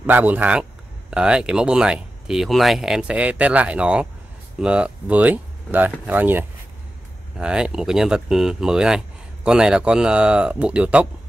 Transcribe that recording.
3-4 tháng. Đấy, cái mẫu bơm này thì hôm nay em sẽ test lại nó với đây, các bác nhìn này. Đấy, một cái nhân vật mới này. Con này là con bộ điều tốc.